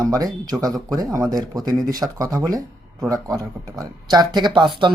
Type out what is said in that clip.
নাম্বারে যোগাযোগ করে আমাদের প্রতিনিধির সাথে কথা বলে প্রোডাক্ট অর্ডার করতে পারেন। 4 থেকে 5 টন।